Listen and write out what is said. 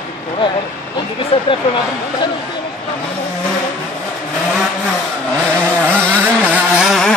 No, on kdyby se trefil na druhou stranu.